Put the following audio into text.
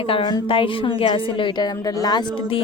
কারণ তাইর সঙ্গে আছিল এটা আমরা লাস্ট দিন।